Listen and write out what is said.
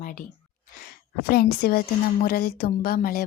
ಮಾಡಿ. ಫ್ರೆಂಡ್ಸ್, ಇವತ್ತು ನಮ್ಮೂರಲ್ಲಿ ತುಂಬ ಮಳೆ.